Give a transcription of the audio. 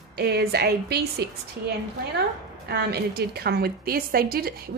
Is a B6TN planner, and it did come with this. It